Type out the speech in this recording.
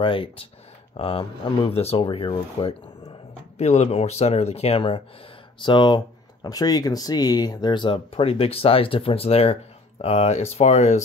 Right. I'll move this over here real quick. Be a little bit more center of the camera. So I'm sure you can see there's a pretty big size difference there as far as.